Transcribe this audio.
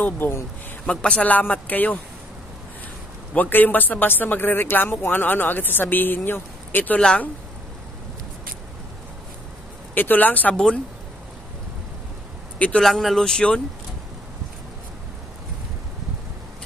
Pasalubong, magpasalamat kayo. Huwag kayong basta-basta magrereklamo kung ano-ano agad sasabihin nyo. Ito lang. Ito lang sabon. Ito lang na lotion.